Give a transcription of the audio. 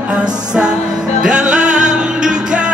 Asa dalam duka.